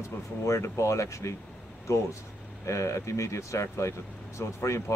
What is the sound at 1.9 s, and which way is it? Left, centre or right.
Speech, left.